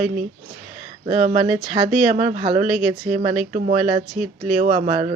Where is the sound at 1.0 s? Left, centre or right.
Right.